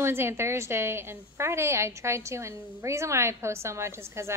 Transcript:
Wednesday and Thursday and Friday I tried to, and the reason why I post so much is because